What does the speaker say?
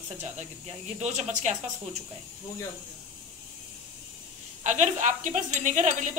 सा ज़्यादा गिर गया, ये 2 चम्मच के आसपास हो चुका है। हो गया, हो गया। अगर आपके पास विनेगर अवेलेबल।